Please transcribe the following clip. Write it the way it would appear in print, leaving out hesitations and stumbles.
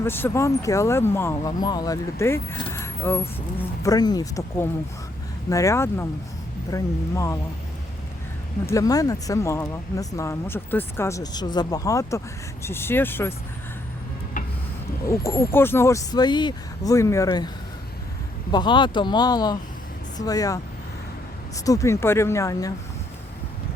Вишиванки, але мало, мало людей в вбранні в такому нарядному вбранні мало. Ну, для мене це мало. Не знаю, може, хтось скаже, що забагато чи ще щось. У кожного ж свої виміри. Багато, мало, своя ступінь порівняння.